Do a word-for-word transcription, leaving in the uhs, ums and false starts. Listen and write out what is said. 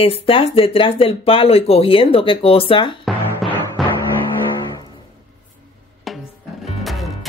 Estás detrás del palo y cogiendo, ¿qué cosa? Está detrás del